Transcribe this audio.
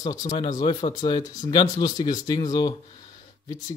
Noch zu meiner Säuferzeit. Ist ein ganz lustiges Ding so. Witzig.